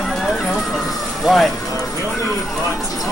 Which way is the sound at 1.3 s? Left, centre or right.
Centre.